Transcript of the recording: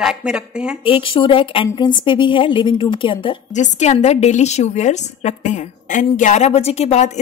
Rack में रखते हैं। एक shoe rack entrance पे भी है लिविंग रूम के अंदर, जिसके अंदर डेली शू वेयर्स रखते हैं। एंड 11 बजे के बाद।